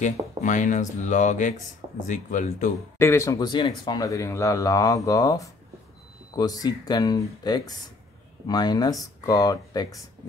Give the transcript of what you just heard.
Okay, minus log x is equal to integration cosecant x formula தெரியுங்களா? Log of cosecant x minus cot x.